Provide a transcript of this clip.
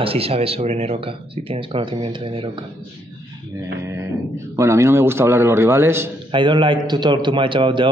Si sabes sobre NEROCA, si tienes conocimiento de NEROCA. Bueno, a mí no me gusta hablar de los rivales. I don't like to talk too much about the